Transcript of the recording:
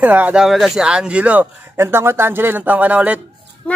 Nakadama ka si Angelo. Ilang taon ka, Angelo? Ilang taon ka na ulit?